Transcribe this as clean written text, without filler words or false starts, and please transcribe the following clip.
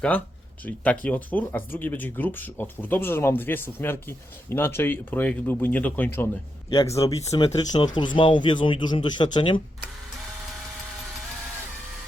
Czyli taki otwór, a z drugiej będzie grubszy otwór. Dobrze, że mam dwie suwmiarki, inaczej projekt byłby niedokończony. Jak zrobić symetryczny otwór z małą wiedzą i dużym doświadczeniem?